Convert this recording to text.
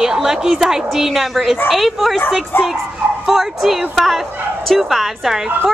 Lucky's ID number is A46642525, sorry,